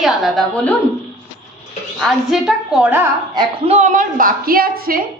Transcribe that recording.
আলাদা বলুন। আর যেটা করা এখনো আমার বাকি আছে।